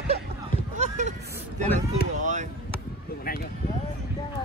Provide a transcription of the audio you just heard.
Thế là thua rồi. Đừng này.